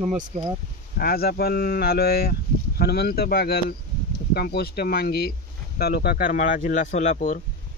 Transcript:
नमस्कार. आज आपण आलो आहे हनुमंत बागल, मुक्काम पोस्ट मांगी, तालुका करमाळा, जिल्हा सोलापूर.